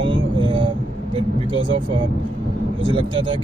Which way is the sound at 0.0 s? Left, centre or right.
Right.